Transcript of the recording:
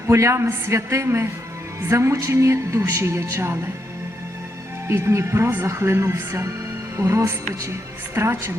Полями святими замучені душі ячали, і Дніпро захлинувся у розпачі страчених.